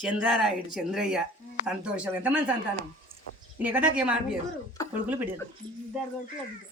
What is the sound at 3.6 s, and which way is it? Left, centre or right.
Speech, centre.